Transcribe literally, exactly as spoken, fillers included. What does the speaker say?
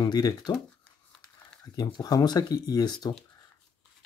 Directo. Aquí empujamos aquí y esto.